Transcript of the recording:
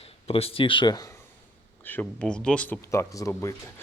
Простіше, щоб був доступ, так зробити.